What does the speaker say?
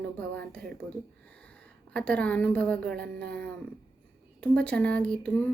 ಅನುಭವ ಅಂತ ಹೇಳ್ಬೋದು. ಆ ಥರ ಅನುಭವಗಳನ್ನು ತುಂಬ ಚೆನ್ನಾಗಿ ತುಂಬ.